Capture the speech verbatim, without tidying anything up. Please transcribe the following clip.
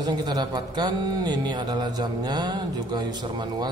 Yang kita dapatkan ini adalah jamnya, juga user manual.